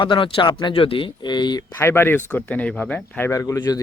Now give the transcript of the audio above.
সমাধান হচ্ছে আপনি যদি এই ফাইবার ইউজ করতেন, এইভাবে ফাইবারগুলো যদি।